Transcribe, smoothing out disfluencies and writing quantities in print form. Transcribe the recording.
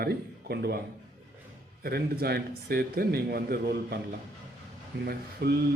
மாதிரி கொண்டு வாங்க. ரெண்டு ஜாயிண்ட் சேர்த்து நீங்கள் வந்து ரோல் பண்ணலாம். இந்த மாதிரி ஃபுல்.